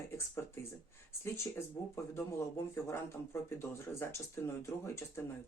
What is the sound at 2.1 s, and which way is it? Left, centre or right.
A man's voice, left.